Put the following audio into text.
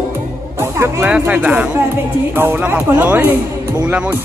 Tổ chức lễ khai giảng đầu năm học mới mùng 5 tháng.